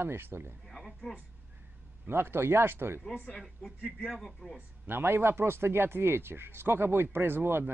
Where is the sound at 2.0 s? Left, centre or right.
Right.